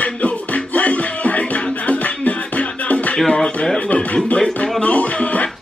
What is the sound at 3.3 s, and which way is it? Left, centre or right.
Speech, left.